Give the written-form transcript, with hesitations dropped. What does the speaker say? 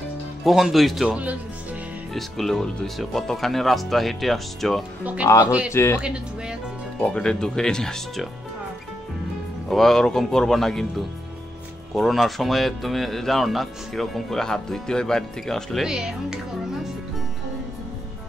কখন ধুইছো? স্কুলে বল ধুইছো। কতখানি রাস্তা হেঁটে আসছো, আর হচ্ছে পকেটে ঢুকে নিয়ে আসছো। বাবা, ওরকম করবো না কিন্তু। করোনার সময়ে তুমি জানো না কিরকম করে হাত ধুইতে হয় বাইরে থেকে আসলে।